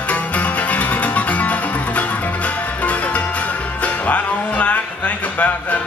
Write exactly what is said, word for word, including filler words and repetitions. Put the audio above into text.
Well, I don't like to think about that.